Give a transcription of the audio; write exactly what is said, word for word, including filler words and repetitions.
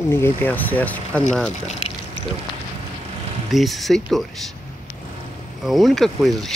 Ninguém tem acesso a nada, então, desses setores. A única coisa que